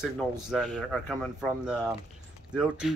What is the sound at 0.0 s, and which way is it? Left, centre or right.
Speech, centre.